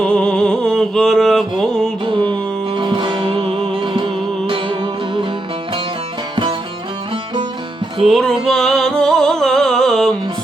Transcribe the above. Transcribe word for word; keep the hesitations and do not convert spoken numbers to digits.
Karakoldur. Kurban olam.